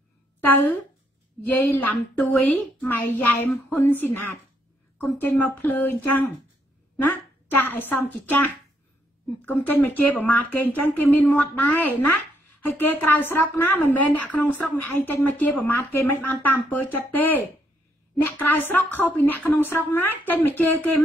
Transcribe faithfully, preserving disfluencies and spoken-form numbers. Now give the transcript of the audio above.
ទៅយាយឡាំទួយម៉ែយ៉ែមហ៊ុនស៊ីណាតកុំចេញមកភ្លើអញ្ចឹងណាចាស់ឲ្យសមជាចាស់កុំចេញមកជេរប្រមាថគេអញ្ចឹងគេមានមាត់ដែរណាហើយគេក្រៅស្រុកណាមិនមែនអ្នកក្នុងស្រុកអ្នកឯងចេញមកជេរប្រមាថគេមិនបានតាមអំពើចិត្តទេអ្នកក្រៅស្រុកខុសពីអ្នកក្នុងស្រុកណាចេញមកជេរគេ។